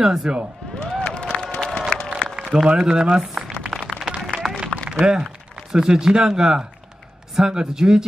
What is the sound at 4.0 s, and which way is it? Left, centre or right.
Run, centre.